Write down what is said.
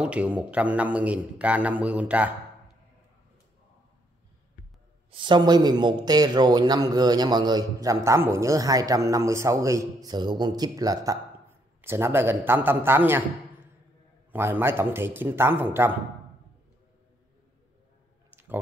6.150.000 K50 Ultra. Xiaomi 11T Pro 5G nha mọi người, RAM 8 bộ nhớ 256 GB, sở hữu con chip là Snapdragon 888 nha. Ngoài máy tổng thể 98%.